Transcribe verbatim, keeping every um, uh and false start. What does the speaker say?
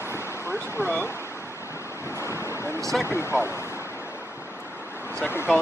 First row and the second column. Second column.